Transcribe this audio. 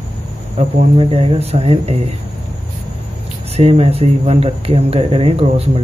Upon में क्या आएगा साइन ए। सेम ऐसे ही 1 रख के हम क्या करेंगे क्रॉस।